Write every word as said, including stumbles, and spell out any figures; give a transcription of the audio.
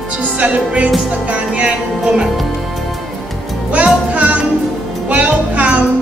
To celebrate the Ghanaian woman. Welcome, welcome.